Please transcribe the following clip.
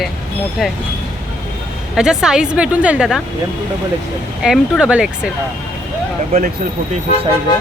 मोठं आहे. ह्याच्यात साईज भेटून जाईल दादा? M to XXL. M to XXL. हां, XXL 46 size आहे.